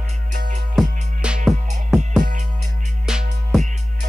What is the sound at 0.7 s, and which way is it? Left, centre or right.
Music, centre.